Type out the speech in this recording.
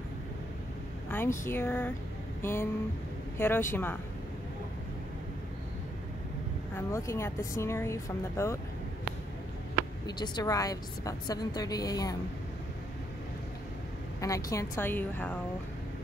I'm here in Hiroshima. I'm looking at the scenery from the boat. We just arrived. It's about 7:30 a.m. And I can't tell you how